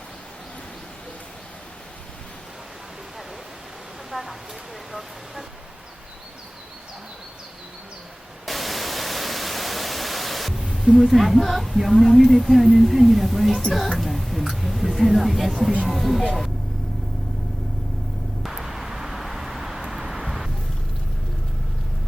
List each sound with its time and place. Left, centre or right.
4.1 s speech: centre
8.4 s white noise: centre
10.6 s a sound: centre
10.9 s speech: centre
18.4 s vehicle: centre